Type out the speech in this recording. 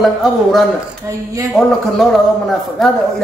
Lan abuuran oo laka noolaado munaafaqaada oo.